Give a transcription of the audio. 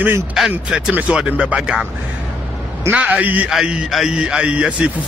Ɛntrɛte me sɛ ɔde me bɛba Ghana na ayi yɛsɛ fufu.